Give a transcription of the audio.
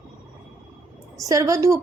सर्व धूप.